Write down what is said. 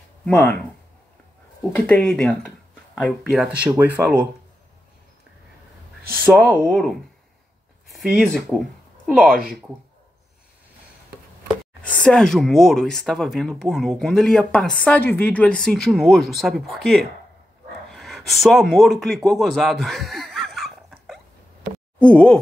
Mano, o que tem aí dentro? Aí o pirata chegou e falou: só ouro. Físico. Lógico. Sérgio Moro estava vendo pornô. Quando ele ia passar de vídeo, ele sentiu nojo. Sabe por quê? Só Moro clicou gozado. O ovo.